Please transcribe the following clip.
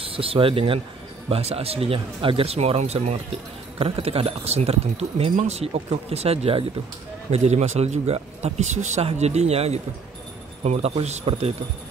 Sesuai dengan bahasa aslinya agar semua orang bisa mengerti. Karena ketika ada aksen tertentu memang sih oke-oke saja gitu, nggak jadi masalah juga, tapi susah jadinya gitu. Kalau menurut aku sih seperti itu.